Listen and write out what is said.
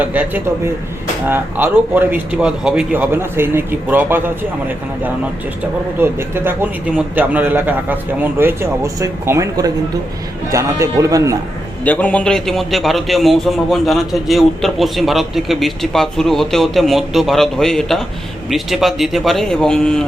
গেছে। তবে আরও পরে বৃষ্টিপাত হবে কি হবে না সেই নিয়ে কি পূর্বাভাস আছে আমরা এখানে জানানোর চেষ্টা করব। তো দেখতে থাকুন। ইতিমধ্যে আপনার এলাকায় আকাশ কেমন রয়েছে অবশ্যই কমেন্ট করে কিন্তু জানাতে ভুলবেন না। দেখুন বন্ধুরা, ইতিমধ্যে ভারতীয় মৌসম ভবন জানাচ্ছে যে উত্তর পশ্চিম ভারত থেকে বৃষ্টিপাত শুরু হতে হতে মধ্য ভারত হয়ে এটা বৃষ্টিপাত দিতে পারে এবং